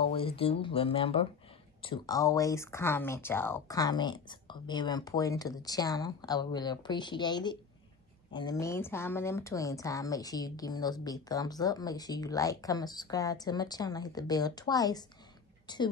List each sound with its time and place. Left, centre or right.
0.4 s a woman's voice: centre